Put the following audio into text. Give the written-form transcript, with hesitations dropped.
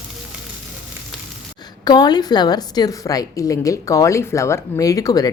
Cauliflower stir fry ഇല്ലെങ്കിൽ cauliflower മെഴുക്ക് പുരട്ടി.